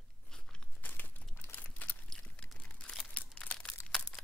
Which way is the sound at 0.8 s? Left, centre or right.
Left.